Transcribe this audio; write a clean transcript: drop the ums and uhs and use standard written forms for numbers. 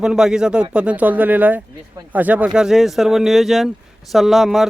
पण बागीचं आता उत्पादन चालू झालेलं आहे. अशा प्रकारचे सर्व नियोजन, सल्ला, मार्ग.